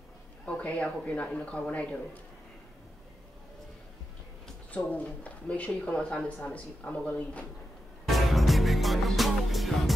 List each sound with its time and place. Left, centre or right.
0.5 s a man's voice: centre
4.7 s a man's voice: centre
8.1 s music: centre